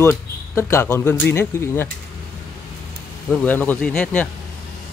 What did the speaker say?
Luôn, tất cả còn gân zin hết quý vị nhé. Gân của em nó còn zin hết nhá.